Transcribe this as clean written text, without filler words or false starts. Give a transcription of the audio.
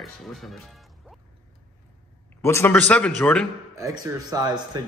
So what's number? What's number 7, Jordan? Exercise to